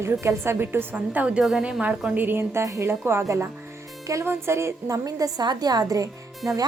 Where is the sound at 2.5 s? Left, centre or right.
Right.